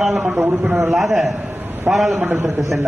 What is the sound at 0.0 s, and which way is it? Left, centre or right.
Speech, centre.